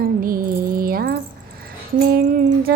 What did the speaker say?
நீயா. நெஞ்ச.